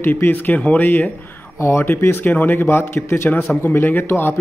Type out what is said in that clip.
TP scan हो रही है और टीपी स्कैन होने के बाद कितने चैनल्स हमको मिलेंगे तो आप।